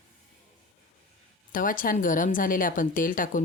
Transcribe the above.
तवा छान गरम झालेला, आपण तेल टाकून.